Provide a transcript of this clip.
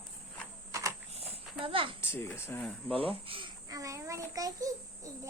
বাবা। ঠিক আছে, হ্যাঁ বলো। আমার মনে করে কি।